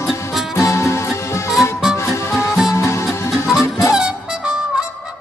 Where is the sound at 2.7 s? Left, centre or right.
Left.